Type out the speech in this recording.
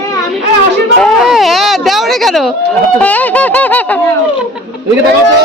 হ্যাঁ, দাও রে কেন?